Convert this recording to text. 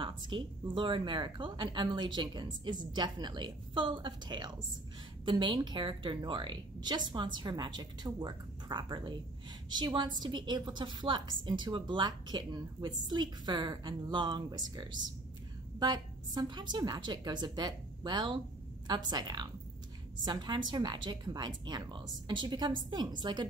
Notzke, Lauren Miracle, and Emily Jenkins is definitely full of tales. The main character, Nori, just wants her magic to work properly. She wants to be able to flux into a black kitten with sleek fur and long whiskers. But sometimes her magic goes a bit, well, upside down. Sometimes her magic combines animals, and she becomes things like a